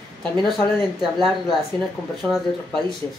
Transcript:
También nos habla de entablar relaciones con personas de otros países.